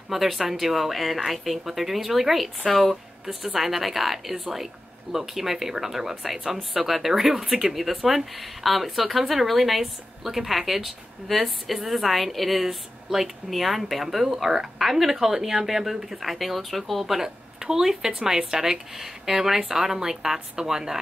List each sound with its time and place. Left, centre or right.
0.1 s speech: centre